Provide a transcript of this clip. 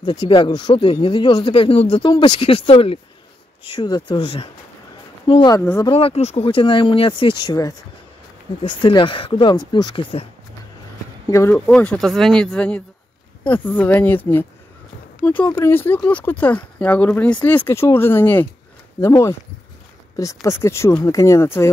До тебя, говорю, что ты, не дойдешь за 5 минут до тумбочки, что ли? Чудо тоже. Ну ладно, забрала клюшку, хоть она ему не отсвечивает. На костылях. Куда он с клюшкой-то? Говорю, ой, что-то звонит, звонит. Звонит мне. Ну что, принесли клюшку-то? Я говорю, принесли, скачу уже на ней. Домой. Поскочу на коне на твоем.